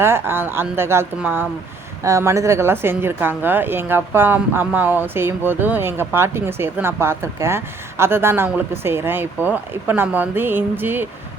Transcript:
அந்த காலத்து மனிதர்கள்லாம் செஞ்சுருக்காங்க. எங்கள் அப்பா அம்மா செய்யும்போதும் எங்கள் பாட்டிங்க செய்கிறது நான் பார்த்துருக்கேன். அதை தான் நான் உங்களுக்கு செய்கிறேன். இப்போது நம்ம வந்து இஞ்சி.